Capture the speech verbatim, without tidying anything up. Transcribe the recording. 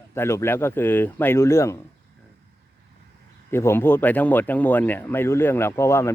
สรุปแล้วก็คือไม่รู้เรื่อง ที่ผมพูดไปทั้งหมดทั้งมวลเนี่ยไม่รู้เรื่องหรอกเพราะว่ามัน